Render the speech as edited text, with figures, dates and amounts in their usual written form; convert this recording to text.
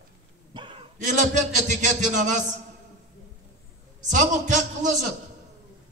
И лепят етикети на нас. Само как лъжат?